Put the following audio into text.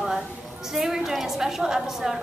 Today we're doing a special episode.